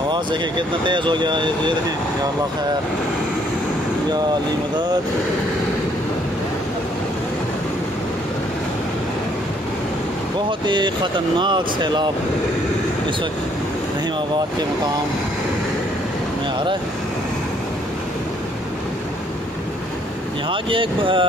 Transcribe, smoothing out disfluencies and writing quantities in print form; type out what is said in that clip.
आवाज़ देखें कितना तेज़ हो गया है, ये देखें। या अल्लाह खैर, या अली मदद। बहुत ही ख़तरनाक सैलाब इस वक्त रहीमाबाद के मुकाम में आ रहा है। यहाँ की एक